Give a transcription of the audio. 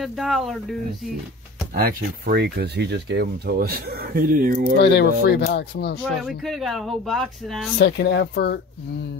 A dollar doozy. Actually free because he just gave them to us. He didn't even worry about Right, they were free packs. I'm not sure. Right, we could have got a whole box of them. Second effort.